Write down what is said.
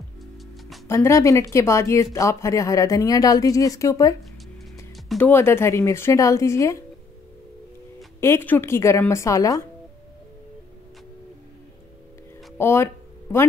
15 minute के बाद ये आप हरा धनिया डाल दीजिए इसके ऊपर, 2 अदद हरी मिर्चें डाल दीजिए, 1 चुटकी गरम मसाला और 1।